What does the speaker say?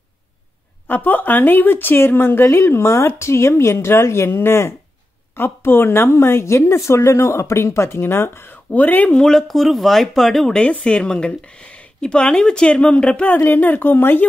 அப்போ அணைவு சேர்மங்களில் மாற்றியம் என்றால் என்ன? அப்போ நம்ம என்ன சொல்லணும் அப்படின்னு பார்த்தீங்கன்னா, ஒரே மூலக்கூறு வாய்ப்பாடு உடைய சேர்மங்கள். இப்போ அணைவு சேர்மம்ன்றப்ப அதில் என்ன இருக்கும்? மைய